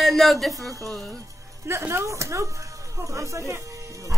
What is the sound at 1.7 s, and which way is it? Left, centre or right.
Speech, right.